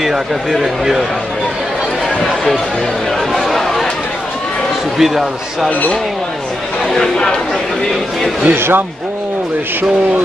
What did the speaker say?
Regardez mieux. C'est bon. Subir al salon, des jambons, les choses.